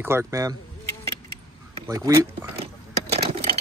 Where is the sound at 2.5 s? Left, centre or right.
Centre.